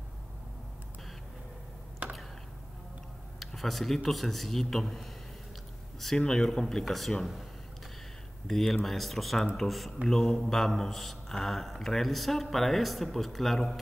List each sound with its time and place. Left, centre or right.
2.0 s a sound: right
3.3 s speech: centre
8.5 s speech: centre